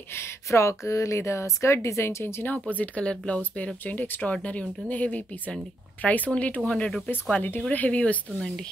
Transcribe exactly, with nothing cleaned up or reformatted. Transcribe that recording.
Frock లేదా skirt design చేయించిన opposite colour blouse pair up చేయండి, ఎక్స్ట్రాడినరీ ఉంటుంది. హెవీ పీస్ అండి. Price only two hundred rupees. Quality కూడా హెవీ వస్తుందండి.